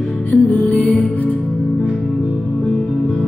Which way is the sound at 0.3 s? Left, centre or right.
Left.